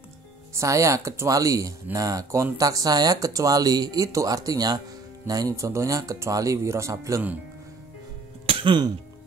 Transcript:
Saya kecuali. Nah, kontak saya kecuali itu artinya, nah ini contohnya kecuali Wiro Sableng.